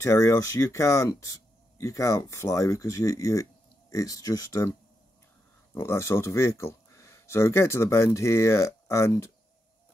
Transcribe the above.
Terios, you can't fly because it's just not that sort of vehicle. So get to the bend here, and